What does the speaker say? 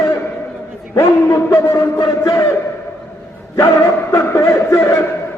বন্ধুত্ব বরণ করেছে, যারা রক্তাক্ত হয়েছে।